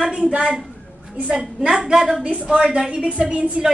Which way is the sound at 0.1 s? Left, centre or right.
Right.